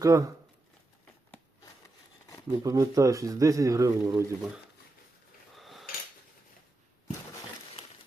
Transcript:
Не пам'ятаю, щось 10 гривень вроде бы.